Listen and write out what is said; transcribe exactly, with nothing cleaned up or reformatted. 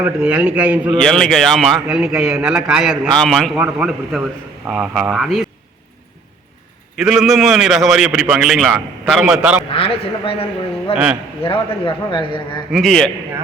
வெட்டுங்க, இளநிக்காயின்னு சொல்லுவாங்க. இளநிக்காய், ஆமாம். இளநிக்காய் நல்லா காயாதுங்க. ஆமாங்க. தோண்ட தோண்ட இப்படித்தான் வரும். ஆஹா. அதையும் இதுலேருந்தும் நீ ரகவாரியை பிரிப்பாங்க இல்லைங்களா? தரம் தரம். நானே சின்ன பையன் தான். இருபத்தஞ்சு வருஷமா வேலை செய்கிறேங்க. இங்கேயே.